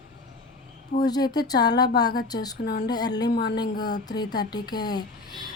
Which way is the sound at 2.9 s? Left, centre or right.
Centre.